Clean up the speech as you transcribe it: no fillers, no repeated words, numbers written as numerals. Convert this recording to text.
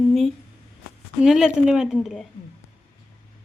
ഇന്നെല്ലാത്തിന്റെ മാറ്റുണ്ടല്ലേ?